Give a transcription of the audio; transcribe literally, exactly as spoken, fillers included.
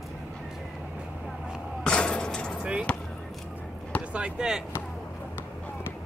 See? Just like that.